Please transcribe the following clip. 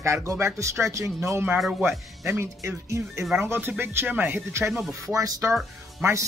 Gotta go back to stretching no matter what. That means if I don't go to big gym and I hit the treadmill before I start my